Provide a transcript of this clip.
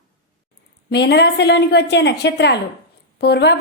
మీనరాశిలోనికి వచ్చే నక్షత్రాలు పూర్వ.